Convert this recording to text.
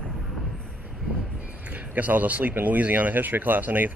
Guess I was asleep in Louisiana history class in 8th